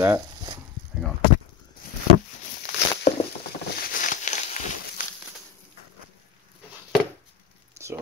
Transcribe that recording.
That. Hang on.